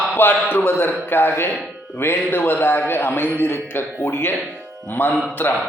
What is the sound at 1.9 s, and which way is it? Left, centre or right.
Speech, left.